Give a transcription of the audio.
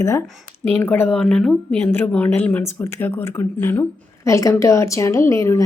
కదా, నేను కూడా బాగున్నాను. మీ అందరూ బాగుండాలని మనస్ఫూర్తిగా కోరుకుంటున్నాను. Welcome to our channel. నేను.